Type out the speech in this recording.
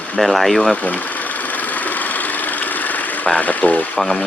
ได้หลายอยู่ครับผม ปลากระโตฟังง